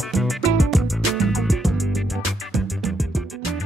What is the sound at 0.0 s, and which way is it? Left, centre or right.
Music, centre.